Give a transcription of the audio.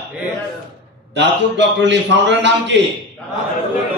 Datuk doctor Lim. ফাউন্ডারের নাম কি?